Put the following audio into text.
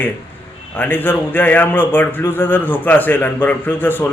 आणि जर उद्या यामुळं बर्ड फ्लूचा जर धोका असेल आणि बर्ड फ्लू जर.